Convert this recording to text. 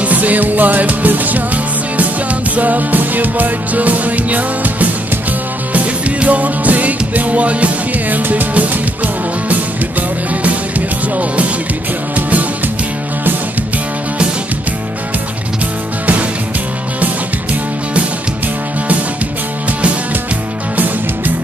In life, the chances comes up when you're vital and young. If you don't take them while you can, they will be gone without anything at all to be done.